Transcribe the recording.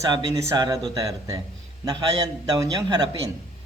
Sabi ni Sara Duterte na kaya daw niyang harapin.